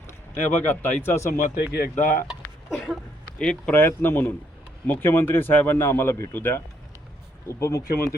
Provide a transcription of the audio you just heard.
नाही बघा, ताईचं असं मत आहे की एकदा एक प्रयत्न म्हणून मुख्यमंत्री साहेबांना आम्हाला भेटू द्या, उपमुख्यमंत्री.